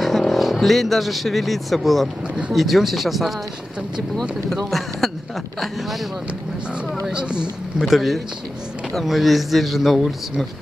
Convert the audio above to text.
Лень даже шевелиться было. Идем сейчас. Да, еще там тепло, так дома. Парила. Мы весь день же на улице. Мы.